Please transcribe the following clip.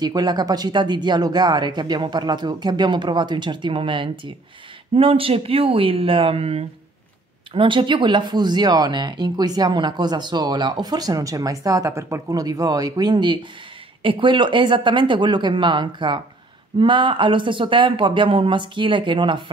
Quella capacità di dialogare che abbiamo parlato, che abbiamo provato in certi momenti. Non c'è più quella fusione in cui siamo una cosa sola, o forse non c'è mai stata per qualcuno di voi, quindi è esattamente quello che manca. Ma allo stesso tempo abbiamo un maschile che non ha